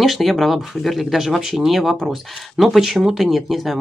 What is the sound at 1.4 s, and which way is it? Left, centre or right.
Speech, centre.